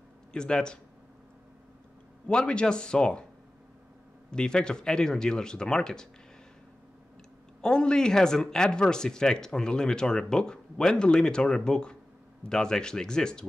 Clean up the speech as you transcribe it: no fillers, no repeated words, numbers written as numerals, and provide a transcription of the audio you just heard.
Is that what we just saw, the effect of adding a dealer to the market, only has an adverse effect on the limit order book when the limit order book does actually exist.